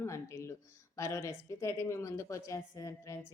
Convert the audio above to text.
వంటిల్లు. మరో రెసిపీతో అయితే మీ ముందుకు వచ్చేస్తాను ఫ్రెండ్స్.